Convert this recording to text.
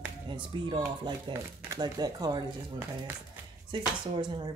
And speed off like that. Like that car that just went past. Six of Swords in